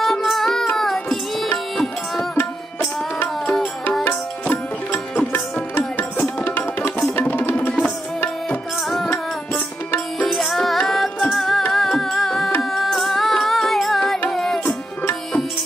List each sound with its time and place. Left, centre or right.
0.0 s music: centre
0.7 s child singing: centre
2.8 s music: centre
4.0 s tabla: left
7.2 s music: left
10.2 s music: centre